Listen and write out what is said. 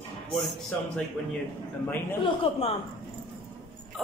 What it sounds like when you're a miner. Look up, Mum.